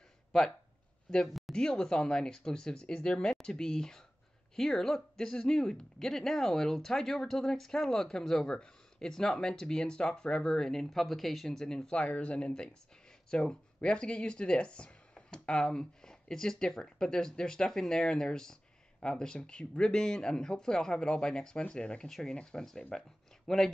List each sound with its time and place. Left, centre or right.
1.1 s speech: centre
11.6 s speech: centre